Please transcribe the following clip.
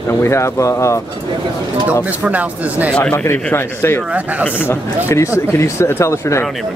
And we have. Don't mispronounce his name. I'm not going to even try and say it. Can you tell us your name? I don't even.